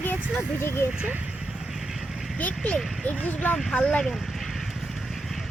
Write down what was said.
গিয়েছিল, ভিজে গিয়েছে। দেখলে এই জিনিসগুলো আমার ভালো লাগে না।